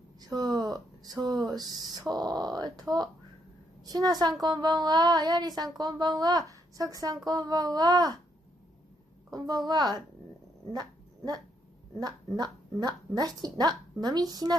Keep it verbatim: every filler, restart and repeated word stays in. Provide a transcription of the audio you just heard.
そう、そう、そうと。しゅなさんこんばんは。やりさんこんばんは。さくさんこんばんは。こんばんは。な、な、な、な、な、なひ、な、なみひな。